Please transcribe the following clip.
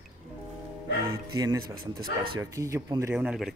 Y tienes bastante espacio aquí. Yo pondría una alberca.